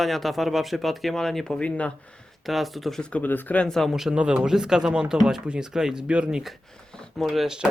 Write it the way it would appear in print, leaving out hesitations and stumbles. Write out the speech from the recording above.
Ta farba przypadkiem, ale nie powinna. Teraz tu to wszystko będę skręcał, muszę nowe łożyska zamontować, później skleić zbiornik. Może jeszcze.